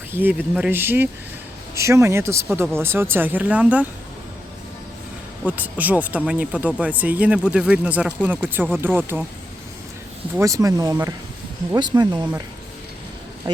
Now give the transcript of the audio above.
Є від мережі. Що мені тут сподобалося? Оця гірлянда. От жовта мені подобається. Її не буде видно за рахунок цього дроту. Восьмий номер. Восьмий номер. А